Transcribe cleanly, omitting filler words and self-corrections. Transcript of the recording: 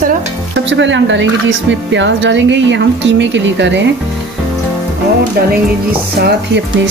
तरह सबसे पहले हम डालेंगे जी इसमें प्याज डालेंगे, ये हम कीमे के लिए कर रहे हैं, और डालेंगे जी साथ ही अपने।